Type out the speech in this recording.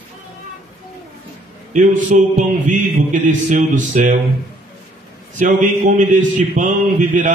Eu sou o pão vivo que desceu do céu. Se alguém come deste pão, viverá.